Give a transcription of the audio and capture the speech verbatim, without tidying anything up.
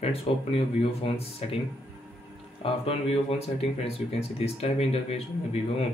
Friends, open your Vivo phone setting. After on Vivo phone setting, friends, you can see this type interface on your Vivo mobile.